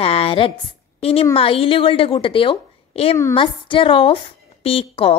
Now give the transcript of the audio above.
Parrots. ഇനി മയിലുകളുടെ കൂട്ടത്തെയോ? A muster of peacock.